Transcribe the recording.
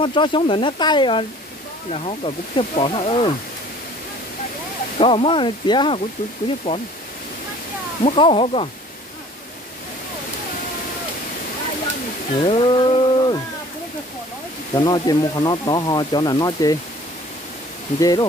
Muab tsob xyoob ntawm neb qaij lawm hauv kom kuv thiaj pom no. Koj muab txiav kuv thiaj pom. Muab qaub hauv ko. Cov no ces mus qhov no tod ho cov nram no ces nce lub.